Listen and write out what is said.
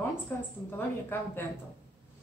Омска, стоматология Кавдентал.